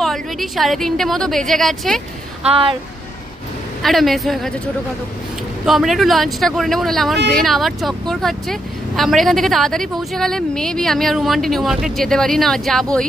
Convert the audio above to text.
Already 3:30 মতো বেজে গেছে, আর একটা মেস হয়ে গেছে ছোটোখাটো। তো আমরা একটু লাঞ্চটা করে নেবো, নাহলে আমার ব্রেন আবার চক্কর খাচ্ছে। আমরা এখান থেকে তাড়াতাড়ি পৌঁছে গেলে মেবি আমি আর রুমান্টি নিউ মার্কেট যেতে পারি না, যাবোই।